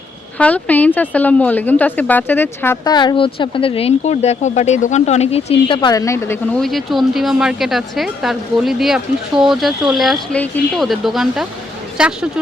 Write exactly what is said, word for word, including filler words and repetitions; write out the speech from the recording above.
Hello friends, আসসালামু আলাইকুম। তো আজকে বাচ্চাদের ছাতা আর হচ্ছে আপনাদের রেইনকোট দেখো, বাট এই দোকানটা অনেকেই চিনতে পারেন না। এটা দেখুন, ওই যে চন্দ্রিমা মার্কেট আছে, তার গলি দিয়ে আপনি সোজা চলে আসলেই কিন্তু ওদের দোকানটা চারশো।